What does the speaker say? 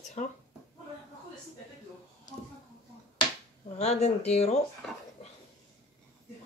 غادي نديرو.